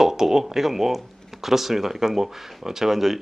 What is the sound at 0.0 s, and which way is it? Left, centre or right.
Speech, centre.